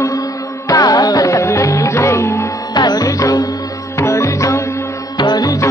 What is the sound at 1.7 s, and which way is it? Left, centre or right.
Music, left.